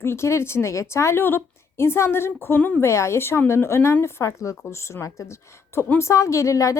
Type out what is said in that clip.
Ülkeler için de geçerli olup insanların konum veya yaşamlarını önemli farklılık oluşturmaktadır. Toplumsal gelirlerden